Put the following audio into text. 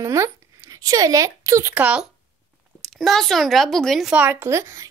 Şöyle tutkal. Daha sonra bugün farklı.